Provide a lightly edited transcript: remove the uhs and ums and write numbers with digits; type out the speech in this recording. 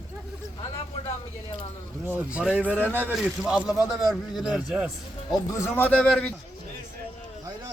Anam buradan mı geliyor lan? Parayı verene veriyorsun. Ablama da ver bir gider. Vereceğiz. O kızıma da ver bir. Hayır.